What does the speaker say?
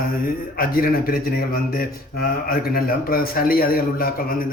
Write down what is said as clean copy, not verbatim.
அஜீரண பிரச்சனைகள் வந்து அதுக்கு நல்ல. அப்புறம் சளி அதுகள் உள்ளாக்கள் வந்து.